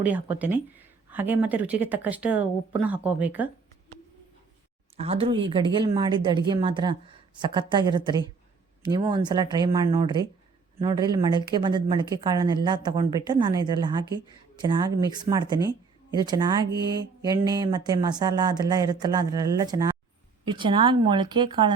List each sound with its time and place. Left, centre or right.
0.0 s a woman's voice: centre
4.9 s speech: centre